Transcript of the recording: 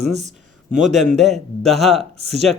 Modemde daha sıcak.